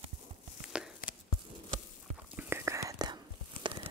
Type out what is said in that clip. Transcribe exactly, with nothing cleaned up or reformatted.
Какая-то.